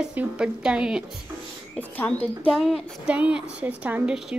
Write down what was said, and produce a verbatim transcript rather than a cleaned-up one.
Super dance. It's time to dance, dance. It's time to shoot.